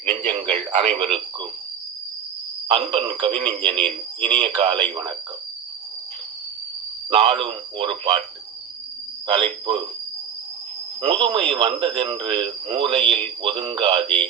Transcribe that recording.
நெஞ்சங்கள் அனைவருக்கும் அன்பன் கவிநெஞ்சனின் இனிய காலை வணக்கம். நாளும் ஒரு பாட்டு. தலைப்பு: முதுமை வந்ததென்று மூலையில் ஒதுங்காதே.